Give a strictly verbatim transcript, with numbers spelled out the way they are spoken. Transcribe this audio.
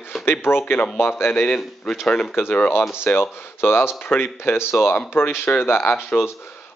They broke in a month and they didn't return them because they were on sale. So that was pretty pissed. So I'm pretty sure that Astros